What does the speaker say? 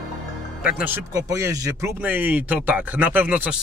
Tak na szybko po jeździe próbnej to tak, na pewno coś.